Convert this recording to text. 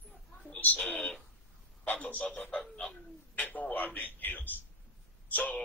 It's part of Southern Kaduna. People were being killed. So.